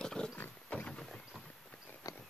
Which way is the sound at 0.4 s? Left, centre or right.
Left.